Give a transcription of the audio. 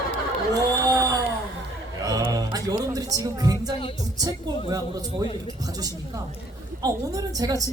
와. 야. 아니, 여러분들이 지금 굉장히 부채꼴 모양으로 저희를 이렇게 봐주시니까 아, 오늘은 제가 진짜.